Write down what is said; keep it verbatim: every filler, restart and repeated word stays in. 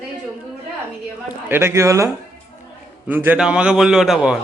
এটা কি হলো? যেটা আমাকে বললো ওটা বল।